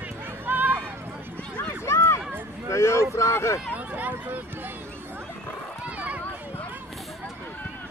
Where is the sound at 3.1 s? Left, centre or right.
Left.